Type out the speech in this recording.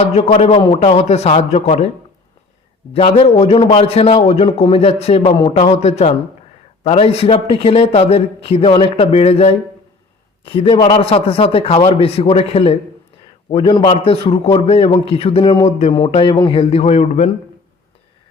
সাহায্য করে বা মোটা হতে সাহায্য করে। যাদের ওজন বাড়ছে না, ওজন কমে যাচ্ছে বা মোটা হতে চান, তারা এই সিরাপটি খেলে তাদের খিদে অনেকটা বেড়ে যায়। খিদে বাড়ার সাথে সাথে খাবার বেশি করে খেলে ওজন বাড়তে শুরু করবে এবং কিছুদিনের মধ্যে মোটা এবং হেলদি হয়ে উঠবেন।